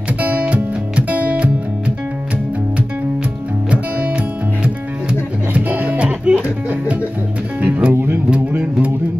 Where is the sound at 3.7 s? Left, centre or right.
Right.